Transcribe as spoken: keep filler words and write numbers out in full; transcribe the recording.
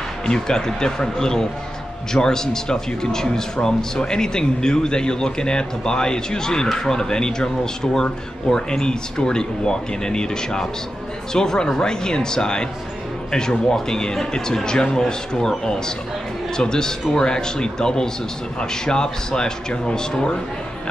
And you've got the different little jars and stuff you can choose from. So anything new that you're looking at to buy, it's usually in the front of any general store or any store that you walk in, any of the shops. So over on the right-hand side, as you're walking in, it's a general store also. So this store actually doubles as a shop slash general store.